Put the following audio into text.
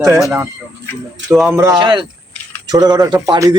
তো আমরা ছোটখাটো একটা পার্টি।